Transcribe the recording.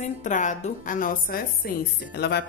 Concentrado a nossa essência. Ela vai